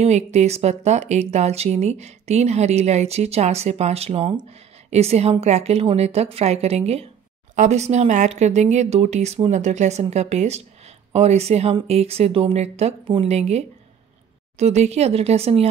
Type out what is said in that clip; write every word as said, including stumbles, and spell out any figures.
एक तेज़पत्ता, एक दालचीनी, तीन हरी इलायची, चार से पाँच लौंग। इसे हम क्रैकल होने तक फ्राई करेंगे। अब इसमें हम ऐड कर देंगे दो टीस्पून अदरक लहसुन का पेस्ट और इसे हम एक से दो मिनट तक भून लेंगे। तो देखिए अदरक लहसुन यहाँ।